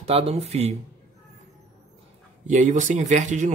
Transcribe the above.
No fio. E aí você inverte de novo.